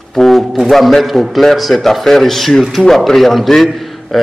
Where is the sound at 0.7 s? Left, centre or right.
Centre.